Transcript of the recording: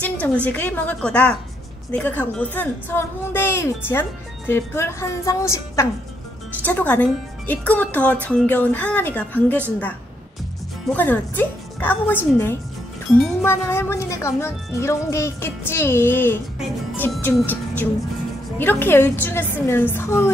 찜 정식을 먹을 거다. 내가 간 곳은 서울 홍대에 위치한 들풀 한상식당. 주차도 가능. 입구부터 정겨운 항아리가 반겨준다. 뭐가 들었지? 까보고 싶네. 돈 많은 할머니네 가면 이런 게 있겠지. 집중 집중. 이렇게 열중했으면 서울.